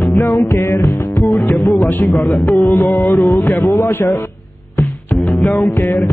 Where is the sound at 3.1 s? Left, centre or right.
Left.